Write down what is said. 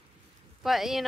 But, you